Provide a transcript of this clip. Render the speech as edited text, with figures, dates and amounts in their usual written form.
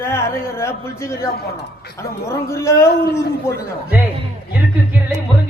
அரைக்கீரை, புளிச்சக்கீரையா போடணும். ஆனா முருங்கீரையாவே உருவி உருவி போட்டுக்கிறோம். டேய், இருக்கு கீரையிலே முருங்கை.